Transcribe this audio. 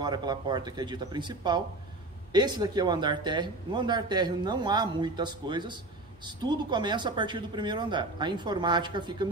Agora pela porta que é dita principal. Esse daqui é o andar térreo. No andar térreo não há muitas coisas. Tudo começa a partir do primeiro andar. A informática fica no